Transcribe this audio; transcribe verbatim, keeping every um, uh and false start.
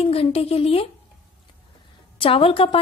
घंटे के लिए। चावल का पानी।